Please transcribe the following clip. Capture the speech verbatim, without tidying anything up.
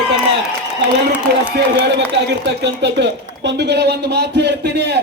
ನಾವೆಲ್ಲರೂ ಕೂಡ ಸೇರಿ ಹೇಳಬೇಕಾಗಿರ್ತಕ್ಕಂಥದ್ದು. ಬಂಧುಗಳ, ಒಂದು ಮಾತು ಹೇಳ್ತೀನಿ.